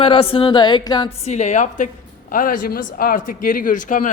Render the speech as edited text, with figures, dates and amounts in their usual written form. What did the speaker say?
Kamerasını da eklentisiyle yaptık. Aracımız artık geri görüş kamera.